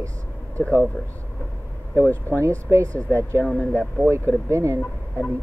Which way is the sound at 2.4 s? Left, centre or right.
Right.